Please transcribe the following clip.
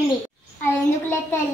అది ఎందుకు లేస్తే?